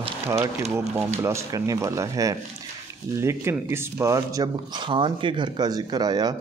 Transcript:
था कि वो बॉम्ब ब्लास्ट करने वाला है। लेकिन इस बार जब खान के घर का जिक्र आया।